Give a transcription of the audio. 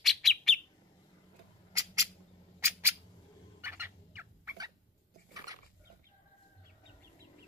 (no speech)